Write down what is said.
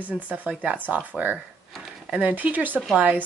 And stuff like that software. And then teacher supplies.